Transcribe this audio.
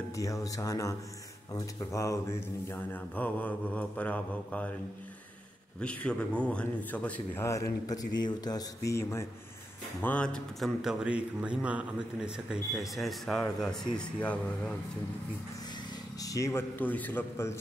अवसाना अमित प्रभाव वेद न जाना। भव भव भव पराभव कारण विश्व विमोहन सबस विहारन पतिदेवता सुदीमय मात प्रथम तवरेक महिमा अमित न सकहि कैसे। शारदा सी सियावर रामचंद्र की। सेवत तो सुलभ कल।